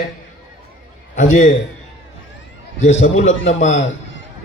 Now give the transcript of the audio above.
આજે જે સમૂહ લગ્નમાં.